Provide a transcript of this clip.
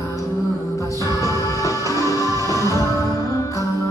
う場所。